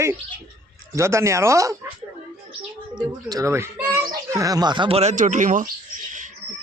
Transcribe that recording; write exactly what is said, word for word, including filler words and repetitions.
જોતા ન્યારો. ચલો ભાઈ, માથા ભરે ચોટલીમાં.